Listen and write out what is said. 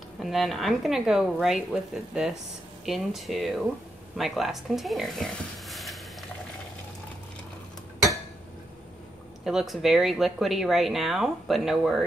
And then I'm gonna go right with this into my glass container here. It looks very liquidy right now, but no worries.